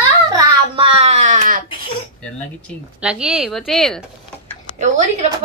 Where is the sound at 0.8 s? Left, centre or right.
Right.